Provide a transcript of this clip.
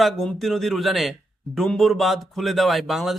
গোমতী নদীর উজানে ডুম্বুর বাঁধ খুলে দেওয়ায় বাংলাদেশ।